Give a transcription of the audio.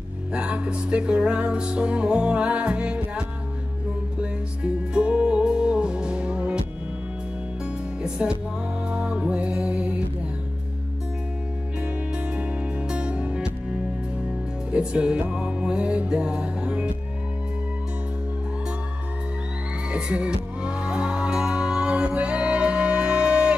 I could stick around some more. I ain't got no place to go. It's a long way down. It's a long way down. It's a long way.